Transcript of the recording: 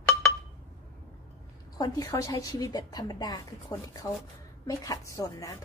คนที่เขาใช้ชีวิตแบบธรรมดาคือคนที่เขาไม่ขัดสนนะ